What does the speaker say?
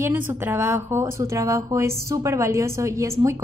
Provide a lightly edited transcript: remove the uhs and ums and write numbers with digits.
En su trabajo es súper valioso y es muy